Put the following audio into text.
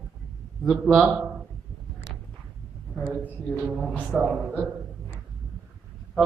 Zıpla. Evet, yerini anladı.